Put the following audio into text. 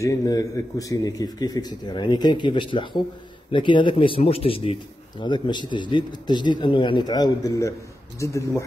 Coussinet كيف كيف et cetera. يعني كاين كيفاش تلحقوا، لكن هذاك ما يسموش تجديد، هذاك ماشي تجديد. التجديد انه يعني تعاود تجدد.